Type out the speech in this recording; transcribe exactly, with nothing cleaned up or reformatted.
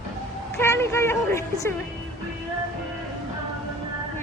แค่นี้ก็ยังดีใช่ไหม